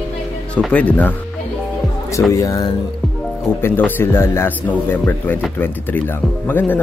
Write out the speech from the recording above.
So pwede na. So yan, open daw sila last November 2023 lang. Maganda.